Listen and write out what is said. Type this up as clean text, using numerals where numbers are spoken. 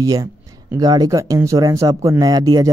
है। गाड़ी का इंश्योरेंस आपको नया दिया जाए।